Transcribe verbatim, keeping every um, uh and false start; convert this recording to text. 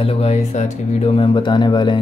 Hello guys, आज के video में हम बताने वाले हैं।